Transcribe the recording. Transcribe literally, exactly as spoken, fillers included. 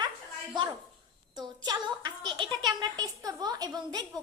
বরফ। তো চলো আজকে এটাকে আমরা টেস্ট করব এবং দেখব।